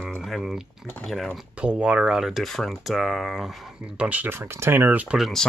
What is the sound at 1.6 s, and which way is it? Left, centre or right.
Speech, right.